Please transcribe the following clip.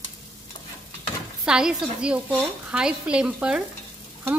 सारी सब्जियों को हाई फ्लेम पर हम